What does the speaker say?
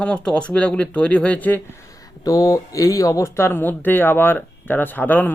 সমস্ত অসুবিধাগুলি তৈরি হয়েছে। তো এই অবস্থার মধ্যে আবার যারা সাধারণ